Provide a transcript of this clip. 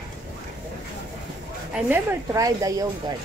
I never tried the yogurt.